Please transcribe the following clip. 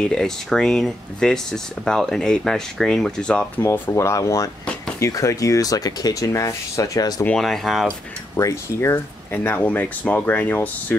Need a screen. This is about an 8 mesh screen, which is optimal for what I want. You could use like a kitchen mesh, such as the one I have right here, and that will make small granules.